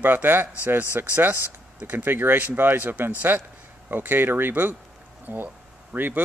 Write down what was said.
About that, it says success. The configuration values have been set. Okay to reboot. We'll reboot.